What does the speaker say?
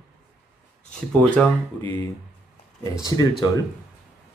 15장 우리 11절.